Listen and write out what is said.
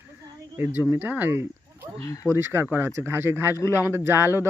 এই জমিটা এই পরিষ্কার করা হচ্ছে। ঘাসগুলো আমাদের জালও।